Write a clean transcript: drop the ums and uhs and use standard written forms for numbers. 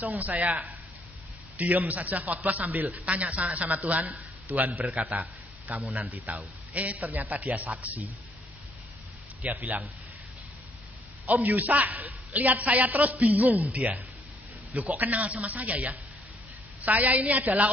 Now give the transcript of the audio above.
Langsung saya diam saja khotbah sambil tanya sama Tuhan. Tuhan berkata, kamu nanti tahu. Ternyata dia saksi. Dia bilang, Om Yusak lihat saya terus bingung dia. Loh kok kenal sama saya ya? Saya ini adalah